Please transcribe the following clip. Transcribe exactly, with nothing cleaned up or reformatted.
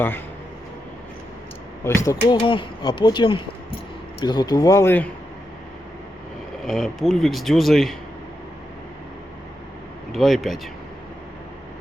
Ось такого, а потім підготували е, пульвік з дюзою два і п'ять.